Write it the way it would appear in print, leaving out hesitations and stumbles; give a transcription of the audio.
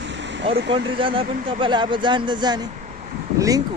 अरू कन्ट्री जाँदा पनि तपाईँलाई अब जाने त जाने लिङ्क।